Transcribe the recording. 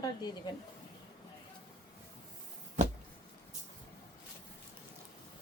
দিয়ে দিবেন।